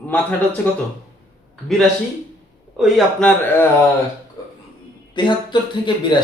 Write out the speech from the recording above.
মাথাটা হচ্ছে কত? 82, ওই আপনার 73 থেকে 82।